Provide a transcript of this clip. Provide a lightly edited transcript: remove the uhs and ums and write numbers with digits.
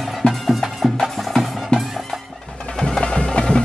(no speech)